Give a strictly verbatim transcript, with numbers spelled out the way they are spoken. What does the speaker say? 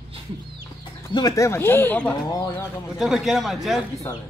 No me esté manchando, papá. No, yo no estoy Usted me quiere manchar. Aquí está.